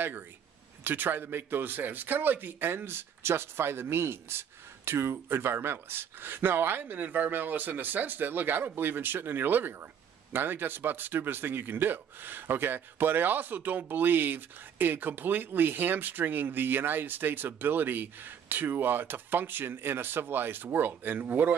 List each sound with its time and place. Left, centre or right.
0.8 s a man's voice: right